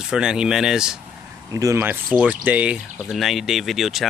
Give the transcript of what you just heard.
Fernan Jimenez. I'm doing my fourth day of the 90-day video challenge.